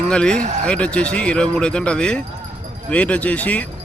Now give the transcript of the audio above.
Pingali height వచ్చేసి 23 అయితే ఉంటుంది. వెయిట్ వచ్చేసి